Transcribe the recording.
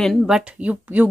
But you